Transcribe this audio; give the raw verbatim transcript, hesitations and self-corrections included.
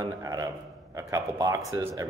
out of a couple boxes. Every